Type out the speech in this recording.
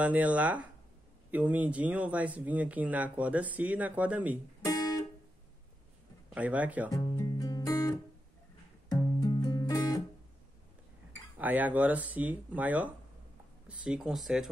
Anelar e o mindinho vai vir aqui na corda Si e na corda Mi. Aí vai aqui, ó. Aí agora Si maior, Si com sétima.